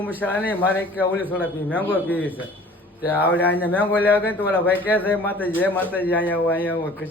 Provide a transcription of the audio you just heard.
મસાલા નહીં, મારે કે ઓલી soda PV, mango PV છે. તે આવડે અહીંયા મેંગો લેવા ગઈ તો ઓલા ભાઈ કહે છે, માતાજી, હે માતાજી, અહીંયા આવો, અહીંયા આવો.